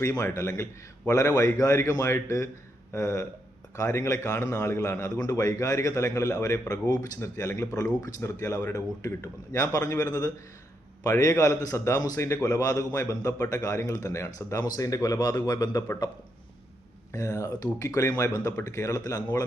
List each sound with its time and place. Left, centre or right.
0.0 s a man's voice: left
7.2 s a man's voice: left
17.1 s a man's voice: left